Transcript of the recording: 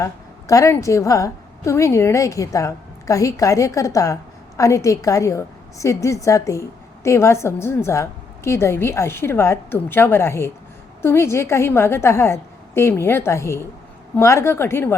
कारण जेव्हा तुम्ही निर्णय घेता, काही कार्य करता आणि ते कार्य सिद्धीत जाते, तेव्हा समजून जा की दैवी आशीर्वाद तुमच्यावर आहेत. तुम्ही जे काही मागत आहात ते मिळत आहे. मार्ग कठीण.